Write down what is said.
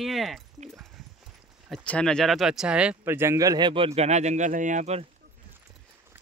अच्छा नज़ारा तो अच्छा है, पर जंगल है, बहुत घना जंगल है यहाँ पर।